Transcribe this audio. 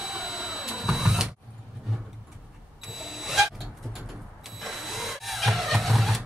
(no speech)